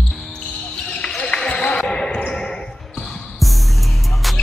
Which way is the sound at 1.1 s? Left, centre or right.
Centre.